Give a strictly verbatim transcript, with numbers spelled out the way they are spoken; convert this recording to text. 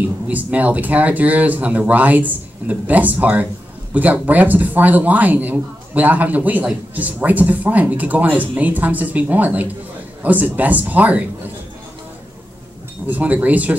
We met all the characters on the rides, and the best part, we got right up to the front of the line and without having to wait, like, just right to the front. We could go on as many times as we want. Like, that was the best part. Like, it was one of the greatest trips.